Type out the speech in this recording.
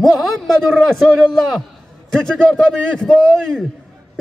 Muhammedur Resulullah. Küçük orta büyük boy.